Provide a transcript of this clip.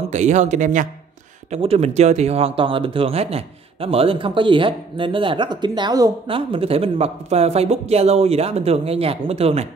Kỹ hơn cho anh em nha. Trong quá trình mình chơi thì hoàn toàn là bình thường hết nè, nó mở lên không có gì hết nên nó là rất là kín đáo luôn. Đó, mình có thể mình bật Facebook, Zalo gì đó bình thường, nghe nhạc cũng bình thường nè.